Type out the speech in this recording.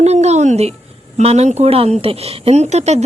మౌనంగా ఉంది. మనం కూడా అంతే. ఎంత పెద్ద